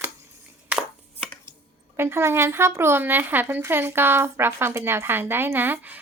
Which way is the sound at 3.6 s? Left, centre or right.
Right.